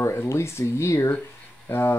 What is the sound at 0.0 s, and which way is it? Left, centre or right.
Speech, left.